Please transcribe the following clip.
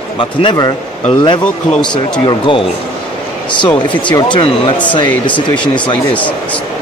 But never a level closer to your goal. So if it's your turn, let's say the situation is like this.